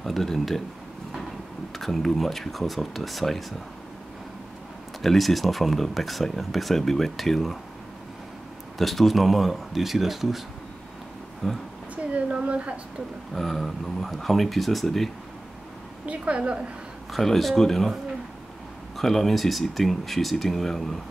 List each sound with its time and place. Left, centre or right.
0.0 s speech: centre
1.8 s speech: centre
5.0 s speech: centre
8.7 s speech: centre
11.4 s speech: centre
11.9 s a sound: right
13.3 s speech: centre
16.1 s a woman's voice: right
17.1 s speech: centre
18.9 s speech: centre